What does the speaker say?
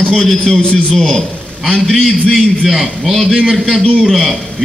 Знаходяться у СІЗО. Андрій Дзиндзя, Володимир Кадура.